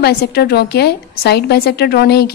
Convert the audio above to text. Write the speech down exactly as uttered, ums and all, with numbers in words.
Bisector draw किया है, side bisector draw नहीं किया।